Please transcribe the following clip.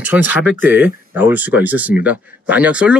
1400대에 나올 수가 있었습니다. 만약